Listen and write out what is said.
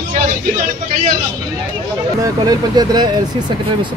കൊല്ലയിൽ പഞ്ചായത്തിലെ LC secretary mister.